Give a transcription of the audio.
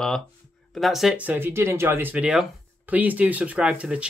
But that's it. So if you did enjoy this video, please do subscribe to the channel.